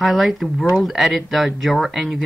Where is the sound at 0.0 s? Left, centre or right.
Centre.